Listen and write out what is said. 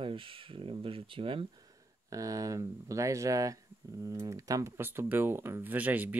Już ją wyrzuciłem. Bodajże tam po prostu był wyrzeźbiony.